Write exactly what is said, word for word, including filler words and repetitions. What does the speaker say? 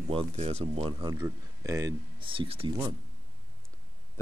one thousand one hundred and sixty-one.